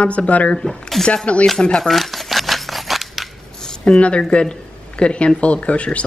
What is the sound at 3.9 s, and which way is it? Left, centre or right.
A woman's voice, left.